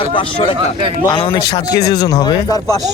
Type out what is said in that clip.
আনুমানিক 7 কেজি ওজন হবে।